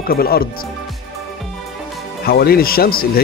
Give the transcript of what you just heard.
الأرض حوالين الشمس اللي.